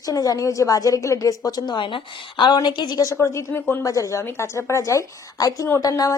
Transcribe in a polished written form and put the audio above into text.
জানিও যে বাজারে গেলে ড্রেস পছন্দ হয় না। আর অনেকেই জিজ্ঞাসা করে দিই তুমি কোন বাজারে যাও, আমি কাঁচরাপাড়া যাই। I think ওটার নাম।